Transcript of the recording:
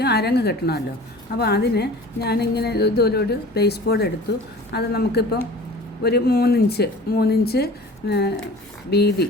അരങ്ങ് കെട്ടണമല്ലോ. അപ്പോൾ അതിന് ഞാനിങ്ങനെ ഇതുപോലൊരു ബേസ് ബോർഡ് എടുത്തു. അത് നമുക്കിപ്പം ഒരു 3 ഇഞ്ച് വീതി.